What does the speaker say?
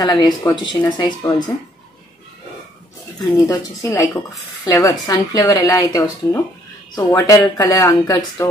అలా వేసుకోవచ్చు, చిన్న size pearls. And ఇది వచ్చేసి లైక్ ఒక flower, sun flower ఎలా అయితే వస్తుందో, so water colour అంకట్స్తో.